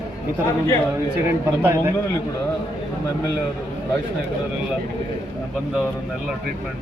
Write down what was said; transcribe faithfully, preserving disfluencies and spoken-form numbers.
ಈ ಥರದೊಂದು ಇನ್ಸಿಡೆಂಟ್ ಬರ್ತಾ ಇದೆ. ಮಂಗಳೂರಲ್ಲಿ ಕೂಡ ನಮ್ಮ M L A ಅವರು, ರಾಜೇಶ್ ನಾಯ್ಕರವರೆಲ್ಲ ಬಂದವರನ್ನೆಲ್ಲ ಟ್ರೀಟ್ಮೆಂಟ್.